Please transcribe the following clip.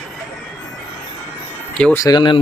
কেউ second hand.